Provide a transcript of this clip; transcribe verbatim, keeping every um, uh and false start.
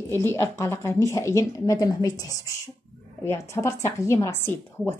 للقلق نهائيا مادام ما يتحسبش، يعتبر تقييم رصيد هو.